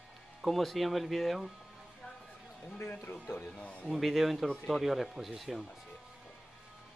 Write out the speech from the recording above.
¿Cómo se llama el video? Es un video introductorio, ¿no? Un video introductorio a la exposición. Así es.